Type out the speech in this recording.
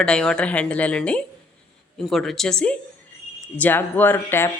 Diverter handle అండి. ఇంకోటి వచ్చేసి జాగ్వార్ ట్యాప్.